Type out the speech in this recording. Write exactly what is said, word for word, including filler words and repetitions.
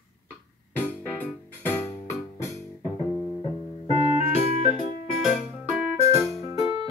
(no speech)